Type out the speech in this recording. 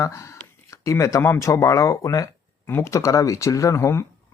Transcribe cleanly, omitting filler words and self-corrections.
ટીમે તમામ છ બાળાઓને મુક્ત કરાવી ચિલ્ડ્રન હોમ.